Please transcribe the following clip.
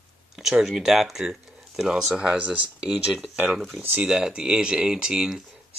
Charging adapter. Then also has this Agent, I don't know if you can see that, the Agent 18.